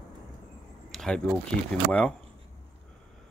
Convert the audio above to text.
Hope you're all keeping well.